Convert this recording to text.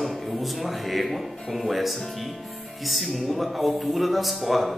Eu uso uma régua como essa aqui, que simula a altura das cordas.